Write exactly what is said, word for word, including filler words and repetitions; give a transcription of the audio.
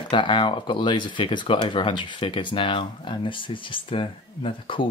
That out. I've got loads of figures, got over a hundred figures now, and this is just uh, another cool